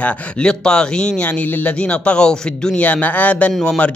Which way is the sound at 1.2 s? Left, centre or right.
Left.